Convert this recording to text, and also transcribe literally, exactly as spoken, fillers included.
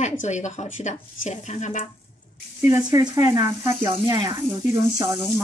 做一个好吃的，一起来看看吧。这个刺儿菜呢，它表面呀有这种小绒毛。